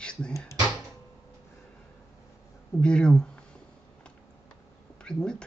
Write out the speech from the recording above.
Берем предмет.